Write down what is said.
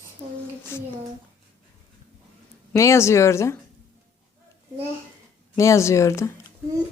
Gidiyor. Ne yazıyordu? Ne? Ne yazıyordu?